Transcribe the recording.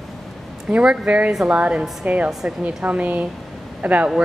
Your work varies a lot in scale, so can you tell me about